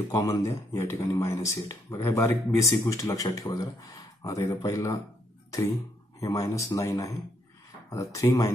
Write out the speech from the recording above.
Common द्या या ठिकाणी -8. बघा, हे बारीक बेसिक गोष्टी लक्षात ठेवा जरा. आता इथं पहिला 3, हे -9 आहे. आता 3.